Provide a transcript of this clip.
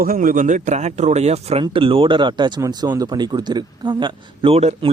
உங்களுக்கு வந்து டிராக்டருடைய front loader அட்டாச்மெண்ட்ஸும் வந்து பண்ணி கொடுத்துருக்காங்க. லோடர்.